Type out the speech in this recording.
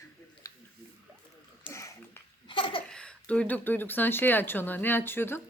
Duyduk duyduk, sen şey aç ona. Ne açıyordun?